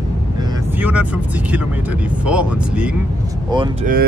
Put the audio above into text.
450 Kilometer, die vor uns liegen. Und